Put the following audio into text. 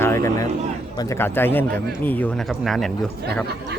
ายกันนะครับบรรยากาศใจเงินกับมีอยู่นะครับหนาแน่นอยู่นะครับ